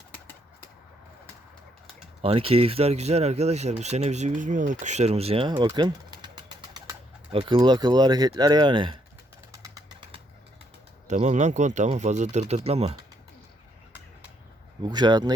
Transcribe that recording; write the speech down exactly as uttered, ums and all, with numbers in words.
Hani keyifler güzel arkadaşlar. Bu sene bizi üzmüyorlar kuşlarımız ya. Bakın. Akıllı akıllı hareketler yani. Tamam lan kon, tamam, fazla tırtırtlama. Bu kuş hayatında